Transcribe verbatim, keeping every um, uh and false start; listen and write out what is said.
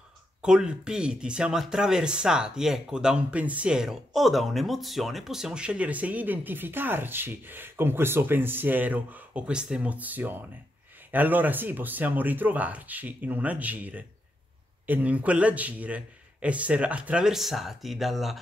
colpiti, siamo attraversati, ecco, da un pensiero o da un'emozione, possiamo scegliere se identificarci con questo pensiero o questa emozione. E allora sì, possiamo ritrovarci in un agire e in quell'agire essere attraversati dalla